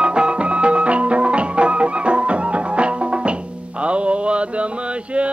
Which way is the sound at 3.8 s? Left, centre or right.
Right.